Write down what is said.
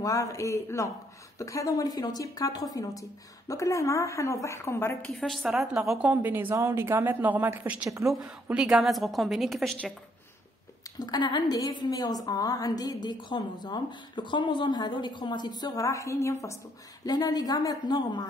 Noirs et longs. Donc هذا هما les phénotypes، 4 phénotypes. Donc لهنا حنوضح لكم برك كيفاش صرات la recombinaison، les gamètes normaux كيفاش تشكلوا و les gamètes recombinés كيفاش تشكلوا. Donc أنا عندي في ال méiose 1 عندي des chromosomes، les chromosomes هذو les chromatides sœurs رايحين ينفصلوا. لهنا les gamètes normaux.